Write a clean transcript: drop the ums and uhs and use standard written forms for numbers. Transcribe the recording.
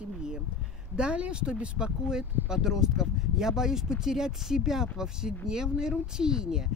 Семьи. Далее, что беспокоит подростков. Я боюсь потерять себя в повседневной рутине.